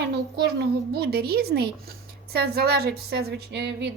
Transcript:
У кожного буде різний. Це залежить все від